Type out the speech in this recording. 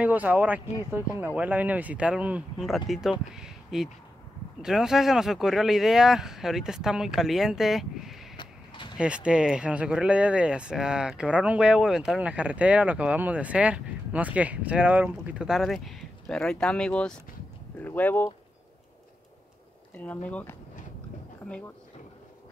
Amigos, ahora aquí estoy con mi abuela, vine a visitar un ratito y no sé, se nos ocurrió la idea, ahorita está muy caliente. Se nos ocurrió la idea de quebrar un huevo y aventarlo en la carretera, lo acabamos de hacer, más que se grabó un poquito tarde, pero ahí está, amigos, el huevo. Miren, amigos, amigos.